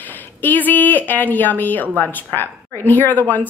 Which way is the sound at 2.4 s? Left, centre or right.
Left.